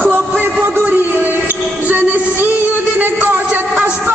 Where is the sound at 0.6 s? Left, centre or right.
Right.